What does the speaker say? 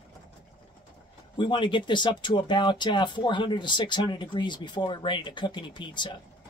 We want to get this up to about 400 to 600 degrees before we're ready to cook any pizza.